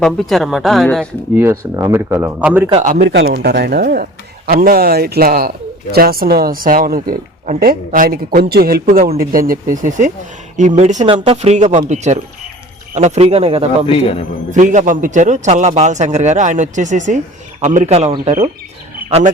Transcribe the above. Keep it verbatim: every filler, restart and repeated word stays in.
పంపించారన్నమాట. ఆయన యుఎస్, అమెరికాలో ఉంది. అమెరికా అమెరికాలో ఉంటారు ఆయన. అన్న ఇట్లా చేస్తున్న సేవనికి అంటే ఆయనకి కొంచెం హెల్ప్గా ఉండిద్ది అని చెప్పేసి ఈ మెడిసిన్ అంతా ఫ్రీగా పంపించారు అన్న. ఫ్రీగానే కదా పంపించారు? ఫ్రీగానే పంపించారు. ఫ్రీగా పంపించారు. చల్లా బాలశంకర్ గారు, ఆయన వచ్చేసేసి అమెరికాలో ఉంటారు అన్న.